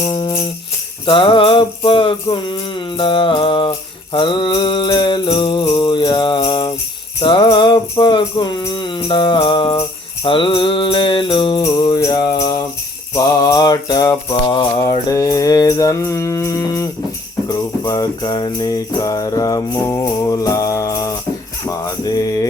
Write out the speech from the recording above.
తప్పకుండా హల్లెలూయా, తప్పకుండా హల్లెలూయా. పాట పాడేదన్ కృప కనికరముల మాదే.